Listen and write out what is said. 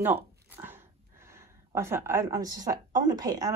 Not, I was just like, I want to paint.